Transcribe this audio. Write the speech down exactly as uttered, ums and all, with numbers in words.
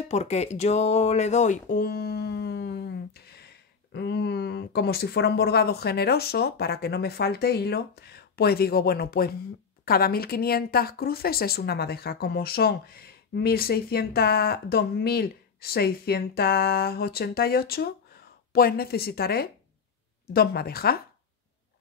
Porque yo le doy un, un, como si fuera un bordado generoso para que no me falte hilo, pues digo, bueno, pues cada mil quinientas cruces es una madeja. Como son mil seiscientas, dos mil seiscientas ochenta y ocho, pues necesitaré dos madejas.